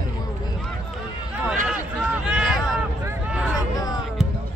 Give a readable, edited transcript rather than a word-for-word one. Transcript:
More weak. Yeah. Like.